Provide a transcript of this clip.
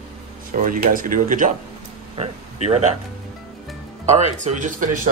So you guys can do a good job. All right, be right back. All right, so we just finished